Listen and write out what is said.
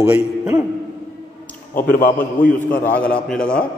गई, है ना। और फिर वापस वही उसका राग अलापने लगा।